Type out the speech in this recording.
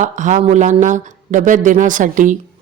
हा मुलांना डब्यात देण्यासाठी.